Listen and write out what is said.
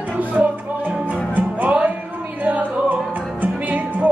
Tus ojos ha iluminado mi.